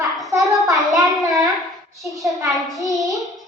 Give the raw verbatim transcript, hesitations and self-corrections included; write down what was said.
सर्व पाल्यांना शिक्षकांची.